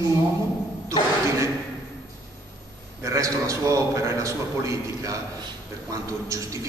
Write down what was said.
Un uomo d'ordine. Del resto la sua opera e la sua politica, per quanto giustificata,